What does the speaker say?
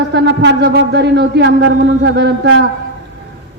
असताना फार जबाबदारी नव्हती. आमदार म्हणून साधारणतः.